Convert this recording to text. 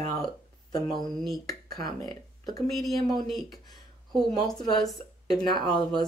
About the Mo'Nique comment. The comedian Mo'Nique, who most of us, if not all of us,